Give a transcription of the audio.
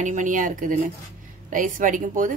மணிமணியாக இருக்குதுன்னு. ரைஸ் வடிக்கும் போது.